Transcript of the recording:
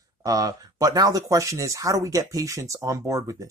But now the question is, how do we get patients on board with this?